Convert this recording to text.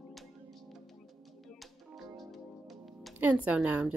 And so now I'm